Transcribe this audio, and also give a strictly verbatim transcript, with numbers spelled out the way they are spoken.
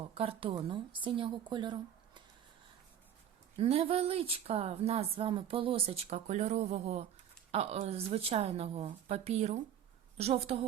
Картону синього кольору. Невеличка в нас з вами полосочка кольорового а, звичайного папіру жовтого.